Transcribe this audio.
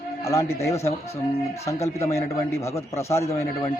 అలాంటి దైవ సంకల్పితమైనటువంటి భగవత్ ప్రసాదితమైనటువంటి.